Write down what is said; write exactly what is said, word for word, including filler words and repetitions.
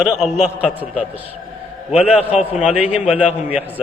Allah katındadır. Ve la khafun aleyhim ve la hum yahzanun.